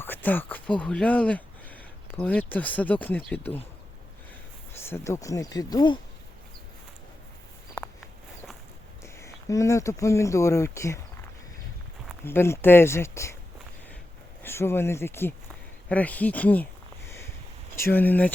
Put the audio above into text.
Так, погуляли, в садок не піду. В садок не піду. У мене ото помідори оті бентежать. Що вони такі рахітні? Чого вони?